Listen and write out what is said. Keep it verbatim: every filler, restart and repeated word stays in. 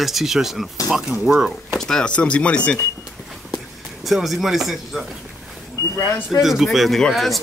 Best t-shirts in the fucking world. Style, tell them Z Money sent you. Tell them Z Money sent you. We riding Look at this goof ass nigga. Watch this.